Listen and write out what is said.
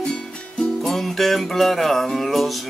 Contemplarán los